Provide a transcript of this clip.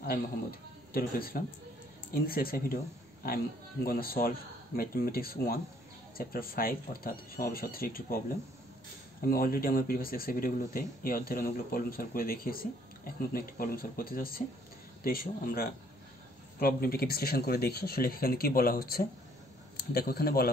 I'm Mohammad Tarikul Islam. In this lecture video, I'm gonna solve Mathematics 1 Chapter 5 অর্থাৎ সমাবেশ অধ্যায়ের একটি problem. আমি অলরেডি আমার প্রিভিয়াস লেকচার ভিডিওগুলোতে এই অধ্যায়ের অনেকগুলো প্রবলেম সলভ করে দেখিয়েছি। এখন নতুন একটি প্রবলেম সলভ করতে যাচ্ছি। তো এসো আমরা প্রবলেমটিকে বিশ্লেষণ করে দেখি আসলে এখানে কি বলা হচ্ছে। দেখো, এখানে বলা